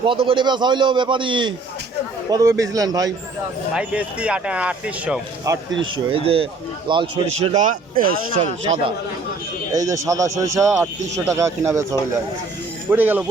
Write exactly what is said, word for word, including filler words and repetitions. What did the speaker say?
কত করে বেচা হইলো ব্যাপারী? কত করে বেচলেন ভাই? ভাই বেশি আটত্রিশশো। আটত্রিশশো। এই যে লাল সরিষাটা, সরি সাদা, এই যে সাদা সরিষা আটত্রিশশো টাকা কিনা বেচা হইলো। পড়ে গেল।